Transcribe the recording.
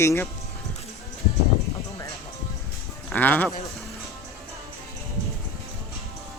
ริงครับ เอาตรงไหนล่ะพ่อ เอาครับ ตรงไหนลูก